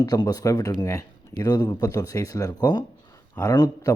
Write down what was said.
650 square feet இருக்குங்க. 20க்கு 31 சைஸில் இருக்கும். 600.